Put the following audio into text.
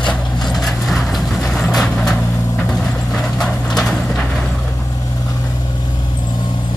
(no speech)